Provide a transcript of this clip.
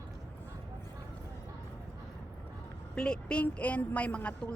Pink and may mga.